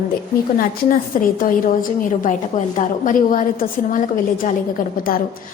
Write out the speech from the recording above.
మీకు నచ్చిన స్త్రీతో ఈరోజు మీరు బయటకు వెళ్తారు మరియు వారితో సినిమాలకు వెళ్ళి జాలీగా గడుపుతారు.